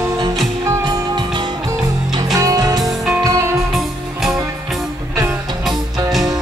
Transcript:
(no speech)